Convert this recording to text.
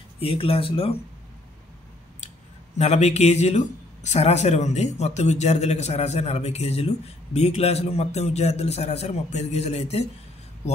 ఏ క్లాసులో 40 కేజీలు సరాసరి ఉంది, మొత్తం విద్యార్థులకు సరాసరి 40 కేజీలు. బి క్లాసులో మొత్తం విద్యార్థుల సరాసరి 35 కేజీలు అయితే.